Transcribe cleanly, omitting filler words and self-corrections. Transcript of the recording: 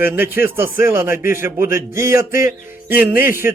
Нечиста сила найбільше буде діяти і нищити.